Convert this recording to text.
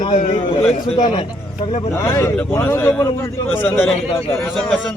एक सुद्धा नाही, सगळे बरं. कोणाचं आहे? कसन झाले, कसन.